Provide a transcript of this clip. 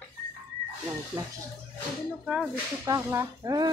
Donc, Regardez le car, de ce car là.